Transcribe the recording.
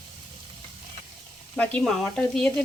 বাকি মাওয়াটা দিয়ে দেব।